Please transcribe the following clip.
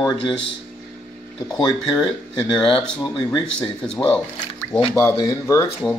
Just the koi parrot, and they're absolutely reef safe as well. Won't bother inverts, won't